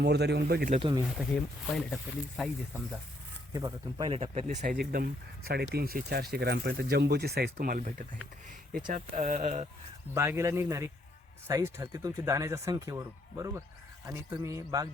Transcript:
समोर जर येऊन बघितलं तुम्ही, आता हे पहिल्या टप्प्यातली साईज आहे समजा. हे बघा तुम्ही, पहिल्या टप्प्यातली साईज एकदम 350-400 ग्रामपर्यंत जम्बोची साईज तुम्हाला भेटत आहे. याच्यात बागेला निघणारी साईज ठरते तुमची दाण्याच्या संख्येवरून, बरोबर? आणि तुम्ही बाग.